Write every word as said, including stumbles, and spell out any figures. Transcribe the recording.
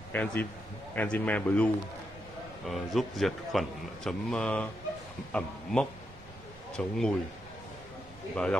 Enzyme Enzyme Blue uh, giúp diệt khuẩn, chấm uh, ẩm mốc, chống mùi và.